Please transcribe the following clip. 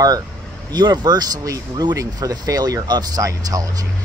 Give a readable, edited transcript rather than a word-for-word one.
Are universally rooting for the failure of Scientology.